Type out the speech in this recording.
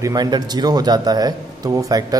Reminder 0 हो जाता है तो वो फैक्टर।